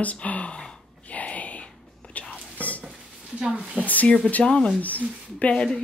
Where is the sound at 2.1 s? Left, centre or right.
Left.